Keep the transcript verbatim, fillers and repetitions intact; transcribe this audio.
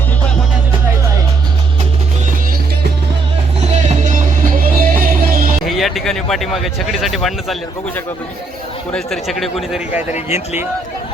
श्रीफळ फोडण्यासाठी जायचं आहे. हे या ठिकाणी पाठीमागे छकडीसाठी भांडणं चालले आहेत, बघू शकता तुम्ही. कोणाची तरी छकडी कोणीतरी काहीतरी घेतली.